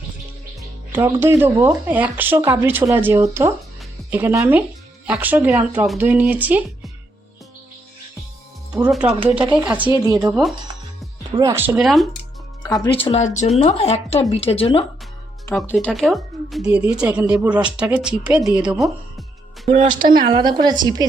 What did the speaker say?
টক দই দেবো 100 কাবলি ছোলা, যেহেতু এখানে আমি 100 গ্রাম টক দই নিয়েছি। পুরো টক দইটাকে কাচিয়ে দিয়ে দেবো। পুরো 100 গ্রাম কাবলি ছোলার জন্য একটা বিটের জন্য টক দইটাকেও দিয়ে দিয়েছি। এখানে লেবুর রসটাকে চিপে দিয়ে দেবো। লেবুর রসটা আমি আলাদা করে চিপে।